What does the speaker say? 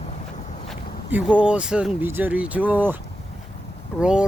이곳은 미조리주.